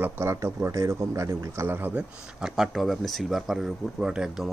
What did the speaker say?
গোলাপ কালারটা পুরোটা এরকম রানী গোলাপ কালার হবে। আর পাড়টা হবে আপনি সিলভার পাড়ের উপর, পুরোটা একদম।